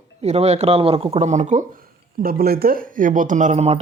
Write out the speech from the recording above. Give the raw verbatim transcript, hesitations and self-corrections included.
ఇరవై ఎకరాల వరకు కూడా మనకు డబ్బులు అయితే ఇవ్వబోతున్నారన్నమాట.